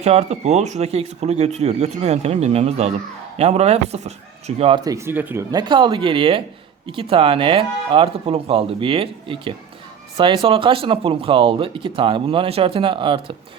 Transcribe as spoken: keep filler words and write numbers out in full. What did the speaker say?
Artı pul şuradaki eksi pulu götürüyor. Götürme yöntemini bilmemiz lazım. Yani buralar hep sıfır. Çünkü artı eksi götürüyor. Ne kaldı geriye? iki tane artı pulum kaldı. bir, iki. Sayısal olarak kaç tane pulum kaldı? iki tane. Bunların işareti ne? Artı.